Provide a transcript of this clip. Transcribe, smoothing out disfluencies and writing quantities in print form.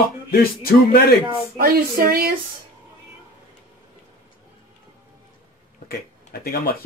There's two medics! Are you serious? Okay, I think I'm a